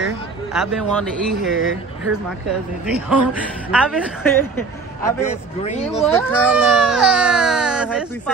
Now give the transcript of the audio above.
I've been wanting to eat here. Here's my cousin. I guess green was the color. Happy.